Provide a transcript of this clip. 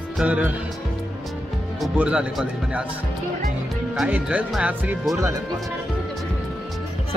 तर खूप बोर झाले कॉलेजमध्ये आज. काय एन्जॉयच नाही आज, सगळी बोर झाल्यात.